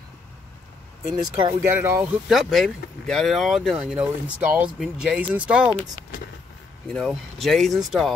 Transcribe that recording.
In this car, we got it all hooked up, baby. We got it all done. You know, installs, Jay's Installments. You know, Jay's Install.